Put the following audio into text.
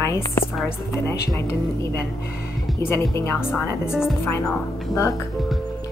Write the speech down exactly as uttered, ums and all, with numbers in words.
Nice as far as the finish, and I didn't even use anything else on it. This is the final look.